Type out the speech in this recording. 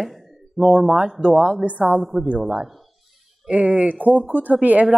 Normal, doğal ve sağlıklı bir olay. Korku tabii evren.